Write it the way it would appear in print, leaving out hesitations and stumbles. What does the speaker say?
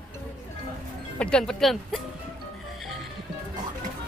पटकन पटकन.